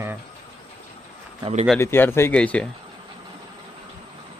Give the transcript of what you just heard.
આપણી ગાડી તૈયાર થઈ ગઈ છે.